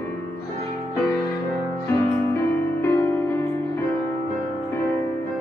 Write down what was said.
(no speech)